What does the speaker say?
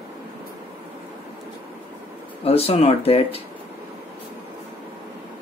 Also note that.